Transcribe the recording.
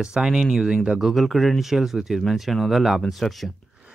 Sign in using the Google credentials which is mentioned on the lab instruction.